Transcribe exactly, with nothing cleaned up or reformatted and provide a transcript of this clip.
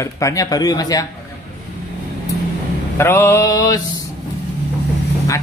Bannya baru ya Mas ya. Terus.